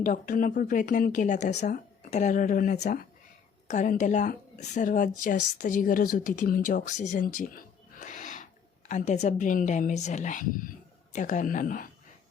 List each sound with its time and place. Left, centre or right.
0.0 s speech: left